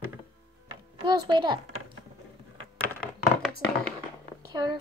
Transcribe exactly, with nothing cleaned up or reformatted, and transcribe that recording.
Girls, wait up. I go to the counter.